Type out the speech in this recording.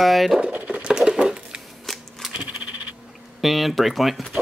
And breakpoint.